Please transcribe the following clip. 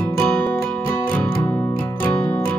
(no speech)